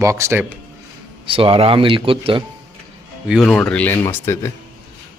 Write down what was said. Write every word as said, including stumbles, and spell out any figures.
Box type. So ಆರಾಮ್ ಇಲ್ಲಿ ಕೂತು ವ್ಯೂ ನೋಡ್ರಿ, ಇಲ್ಲಿ ಏನು ಮಸ್ತ್ ಐತೆ.